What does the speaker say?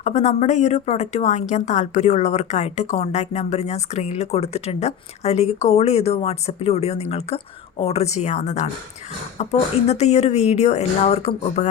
അപ്പോൾ നമ്മുടെ ഈ ഒരു പ്രോഡക്റ്റ് വാങ്ങിക്കാൻ താല്പര്യമുള്ളവർക്കായിട്ട് കോൺടാക്റ്റ് നമ്പർ ഞാൻ സ്ക്രീനിൽ കൊടുത്തിട്ടുണ്ട്. അതിലേക്ക് കോൾ ചെയ്തോ വാട്സപ്പിലൂടെയോ നിങ്ങൾക്ക് ഓർഡർ ചെയ്യാവുന്നതാണ്. അപ്പോൾ ഇന്നത്തെ ഈ ഒരു വീഡിയോ എല്ലാവർക്കും ഉപകാരം.